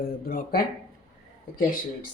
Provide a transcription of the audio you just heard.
Broken cashew nuts.